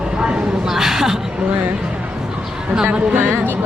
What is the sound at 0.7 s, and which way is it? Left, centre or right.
Speech, centre.